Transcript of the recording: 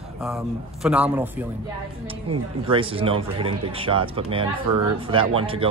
Phenomenal feeling. Grace is known for hitting big shots, but man, for that one to go